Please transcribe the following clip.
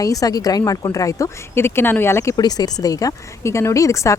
ನೈಸಾಗಿ grind ಮಾಡ್ಕೊಂಡ್ರೆ ಆಯಿತು. ಇದಕ್ಕೆ ನಾನು ಏಲಕ್ಕಿ ಪುಡಿ ಸೇರಿಸಿದೆ. ಈಗ ನೋಡಿ, ಇದಕ್ಕೆ.